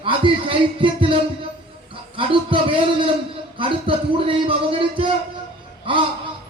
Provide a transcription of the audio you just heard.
അതിശൈത്യത്തിലും കടുത്ത വേനലിലും കടുത്ത ചൂടിനെയും അവഗണിച്ച് ആ.